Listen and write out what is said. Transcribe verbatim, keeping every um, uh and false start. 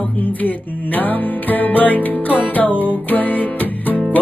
Việt Nam theo bánh con tàu quay.